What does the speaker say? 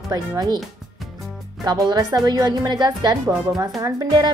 Banyuwangi. Kapolresta Banyuwangi menegaskan bahwa pemasangan bendera